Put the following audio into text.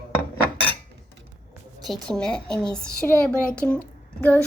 Kekimi en iyisi şuraya bırakayım. Görüşürüz.